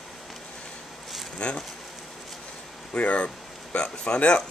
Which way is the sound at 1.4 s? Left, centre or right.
Left.